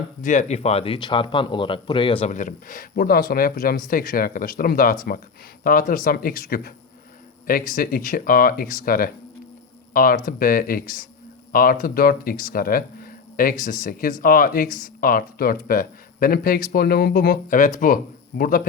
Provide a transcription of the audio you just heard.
Diğer ifadeyi çarpan olarak buraya yazabilirim. Buradan sonra yapacağımız tek şey arkadaşlarım dağıtmak. Dağıtırsam x küp eksi 2ax kare artı bx artı 4x kare eksi 8ax artı 4b. Benim px polinomum bu mu? Evet, bu. Burada.